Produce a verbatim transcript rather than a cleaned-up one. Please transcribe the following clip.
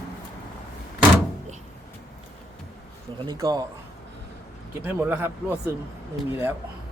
ส่วนคันนี้ก็ เก็บให้หมดแล้วครับรั่วซึมไม่มีแล้ว